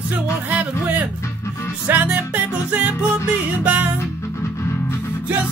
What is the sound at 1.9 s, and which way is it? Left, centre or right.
Music, right.